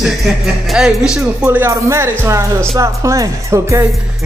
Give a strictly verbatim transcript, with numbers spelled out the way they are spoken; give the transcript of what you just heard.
Hey, we shooting fully automatics around here. Stop playing, okay?